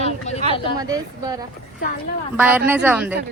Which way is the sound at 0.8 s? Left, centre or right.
Centre.